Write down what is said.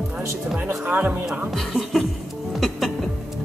Nou, er zitten weinig haren meer aan.